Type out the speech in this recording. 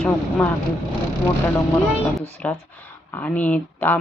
मागे खूप मोठा डोंगर होता दुसराच. आणि.